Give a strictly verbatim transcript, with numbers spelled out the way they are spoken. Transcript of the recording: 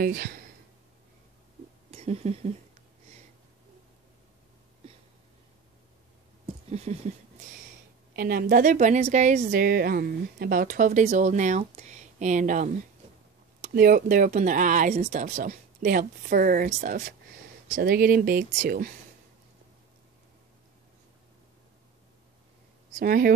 And um, the other bunnies, guys, they're um about twelve days old now, and um, they they open their eyes and stuff, so they have fur and stuff, so they're getting big too. So right here.